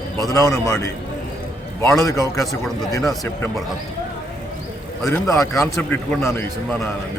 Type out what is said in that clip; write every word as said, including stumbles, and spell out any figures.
ಬದಲಾವಣೆ ಮಾಡಿ ಬಾಳೋದಕ್ಕೆ ಅವಕಾಶ ಕೊಡುವಂಥ ದಿನ ಸೆಪ್ಟೆಂಬರ್ ಹತ್ತು. ಅದರಿಂದ ಆ ಕಾನ್ಸೆಪ್ಟ್ ಇಟ್ಕೊಂಡು ನಾನು ಈ ಸಿನಿಮಾನ.